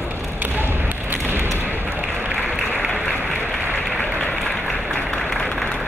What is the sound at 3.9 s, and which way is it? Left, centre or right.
Applause, left.